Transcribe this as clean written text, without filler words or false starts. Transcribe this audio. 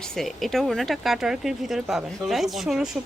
এটা ওড়নাটা কাটওয়ার্কের ভিতরে পাবেন, প্রাইস 1600।